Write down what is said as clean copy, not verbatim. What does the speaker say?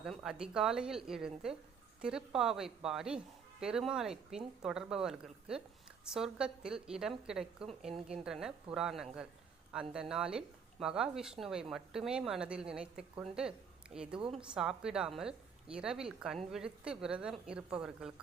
அதிகாலையில் எழுந்து திருப்பாவை பாடி பெருமாளை பின் தொடர்பவர்களுக்கு சொர்க்கத்தில் இடம் கிடைக்கும் என்கின்றன புராணங்கள். அந்த நாளில் மகாவிஷ்ணுவை மட்டுமே மனதில் நினைத்து கொண்டு எதுவும் சாப்பிடாமல் இரவில் கண் விழித்து விரதம் இருப்பவர்களுக்கு.